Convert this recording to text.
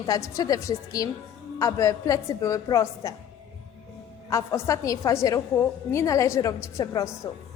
Pamiętać przede wszystkim, aby plecy były proste, a w ostatniej fazie ruchu nie należy robić przeprostu.